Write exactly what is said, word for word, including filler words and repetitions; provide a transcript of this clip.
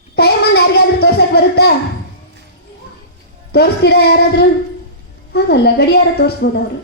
ಟೈಮನ್ನು ಯಾರಿಗಾದ್ರೂ ತೋರ್ಸಕ್ ಬರುತ್ತಾ? ತೋರಿಸ್ತೀರಾ ಯಾರಾದ್ರೂ? ಹಾಗಲ್ಲ, ಗಡಿಯಾರ ತೋರಿಸ್ಬೋದು ಅವರು.